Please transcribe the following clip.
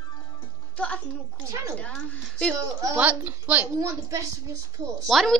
Don't have no cool channel. So, what? Wait. We want the best of your support. Why don't we?